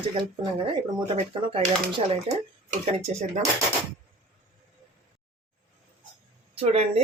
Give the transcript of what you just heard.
కలుపుకున్నాం కదా, ఇప్పుడు మూత పెట్టుకొని ఒక 5-6 నిమిషాలు అయితే ఉడకనిచ్చేసేద్దాం. చూడండి.